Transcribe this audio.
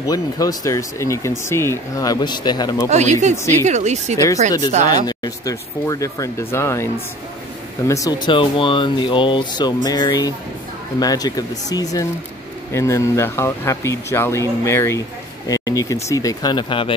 Wooden coasters, and you can see, oh, I wish they had them open. Oh, you could see. You could at least see the print There's the design. Style. There's four different designs. The mistletoe one, the Old So Merry, the Magic of the Season, and then the Happy Jolly Merry. And you can see they kind of have